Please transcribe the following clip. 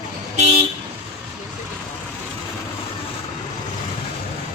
(no speech)